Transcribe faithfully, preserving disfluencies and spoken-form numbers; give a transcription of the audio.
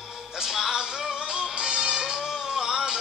That's why I know, oh, I know.